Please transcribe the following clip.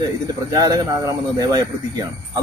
ഇതിന്റെ പ്രചാരകനാകണമെന്ന് ദയവായി അഭ്യർത്ഥിക്കുകയാണ്.